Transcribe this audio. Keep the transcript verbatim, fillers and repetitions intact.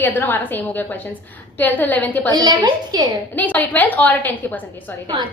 ये दोनों हमारा सेम हो गया questions. Twelfth eleventh के परसेंटेज। इलेवेंथ के? नहीं, सॉरी, ट्वेल्थ और टेंथ के परसेंटेज, सॉरी। हाँ।